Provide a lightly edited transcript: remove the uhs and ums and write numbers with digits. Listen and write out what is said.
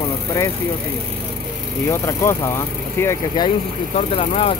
Con los precios y otra cosa, ¿va? Así de que si hay un suscriptor de la nueva.